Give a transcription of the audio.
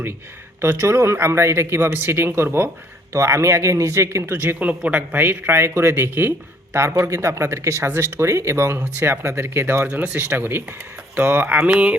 তো চলুন আমরা এটা কিভাবে সেটিং করব। তো আমি আগে নিজে কিন্তু যে কোনো প্রোডাক্ট ভাই ট্রাই করে দেখি, তারপর কিন্তু আপনাদেরকে সাজেস্ট করি এবং হচ্ছে আপনাদেরকে দেওয়ার জন্য চেষ্টা করি। তো আমি